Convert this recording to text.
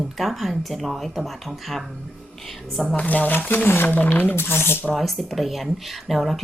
19,700 ต่อบาททองคำสำหรับแนวรับที่ 1 ในวันนี้ 1,610 เหรียญ แนวรับ